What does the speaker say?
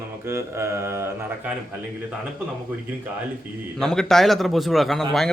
നമുക്ക് നടക്കാനും അല്ലെങ്കിൽ തണുപ്പ് നമുക്ക് ഒരിക്കലും കാലിൽ ഫീൽ ചെയ്യില്ല. നമുക്ക് ടൈൽ അത്ര പോസിബിൾ ആണ്, കാരണം ഭയങ്കര.